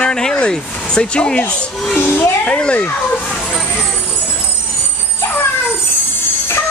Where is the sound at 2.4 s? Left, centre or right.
Left.